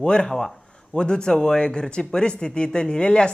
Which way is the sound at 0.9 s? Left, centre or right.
Left.